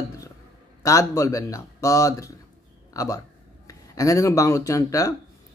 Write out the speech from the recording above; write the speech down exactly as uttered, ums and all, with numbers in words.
কাদ বলবেন না, কদর। আবার এখানে দেখুন বাংলা উচ্চারণটা।